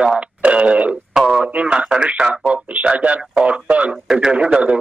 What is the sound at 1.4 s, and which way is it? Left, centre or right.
A man's voice, right.